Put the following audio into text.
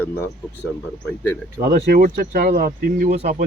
त्यांना नुकसान भरपाई देण्याची. दादा, शेवटच्या 4-3 दिवस आपण.